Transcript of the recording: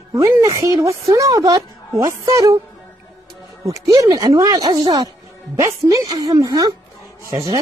والنخيل والصنوبر والسرو وكثير من أنواع الأشجار، بس من أهمها شجرة.